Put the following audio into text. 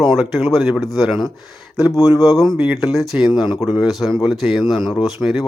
പ്രോഡക്റ്റുകൾ പരിചയപ്പെടുത്തി തരാണ്. ഇതിൽ ഭൂരിഭാഗം വീട്ടിൽ ചെയ്യുന്നതാണ്, കുടിൽ വ്യവസായം പോലെ ചെയ്യുന്നതാണ്. റോസ്മേരി.